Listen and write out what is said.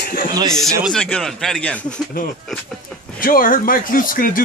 Wait, that wasn't a good one. Try it again. Joe, I heard Mike Luke's gonna do.